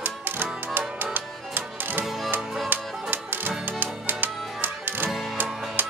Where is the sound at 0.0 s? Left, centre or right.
Right.